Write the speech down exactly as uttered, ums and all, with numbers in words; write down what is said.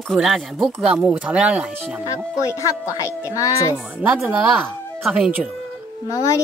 僕らじゃん。僕がもう食べられないシナモン。はっこ、はっこ入ってます。そう。なぜなら、カフェイン中毒だ。周り。